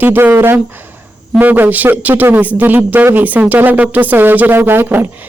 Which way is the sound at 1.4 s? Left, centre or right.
Right.